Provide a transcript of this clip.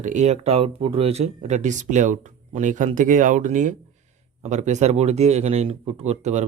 আর এই একটা আউটপুট রয়েছে, এটা ডিসপ্লে আউট, মানে এখান থেকে আউট নিয়ে আবার প্রেসার বোর্ড দিয়ে এখানে ইনপুট করতে পারবে।